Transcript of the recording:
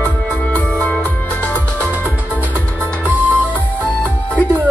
Kính thưa.